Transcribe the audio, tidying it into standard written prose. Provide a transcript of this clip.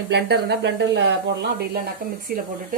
Blender இருந்தால் பிளெண்டரில் போடலாம், அப்படி இல்லைனாக்கா மிக்சியில் போட்டுட்டு.